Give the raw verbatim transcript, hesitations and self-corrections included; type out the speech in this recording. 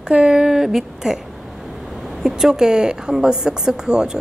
그 밑에 이쪽에 한번 쓱쓱 그어줘요.